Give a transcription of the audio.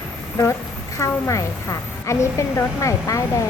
รถเข้าใหม่ค่ะ อันนี้เป็นรถใหม่ป้ายแดง